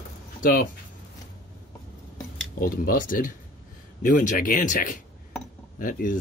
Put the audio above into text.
So, old and busted, new and gigantic. That is